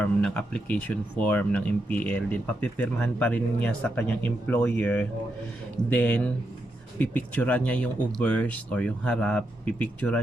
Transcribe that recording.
Ng application form ng MPL. Then papipirmahan pa rin niya sa kanyang employer. Then pipicturan niya yung obverse or yung harap, pipicturan.